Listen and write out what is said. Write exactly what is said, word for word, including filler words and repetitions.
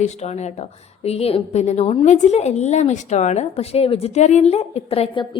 ഇഷ്ടമാണ് കേട്ടോ. ഈ പിന്നെ നോൺ വെജിൽ എല്ലാം ഇഷ്ടമാണ്, പക്ഷേ വെജിറ്റേറിയനിൽ ഇത്രയൊക്കെ.